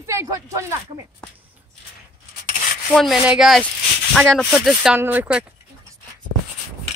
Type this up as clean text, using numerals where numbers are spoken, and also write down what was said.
Fan 29, come here. 1 minute, guys. I gotta put this down really quick.